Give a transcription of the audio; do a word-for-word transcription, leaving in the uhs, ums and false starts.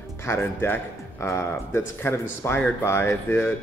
pattern deck uh, that's kind of inspired by the